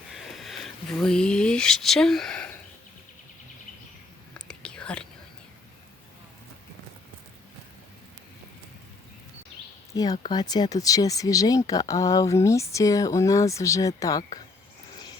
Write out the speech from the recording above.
Вище. Такі гарнюні. І акація тут ще свіженька, а в місті у нас вже так.